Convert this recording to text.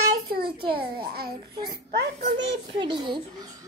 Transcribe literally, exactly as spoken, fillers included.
Sparkly pretty.